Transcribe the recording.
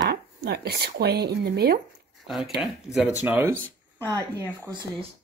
Like the square in the middle. Okay. Is that its nose? Yeah, of course it is.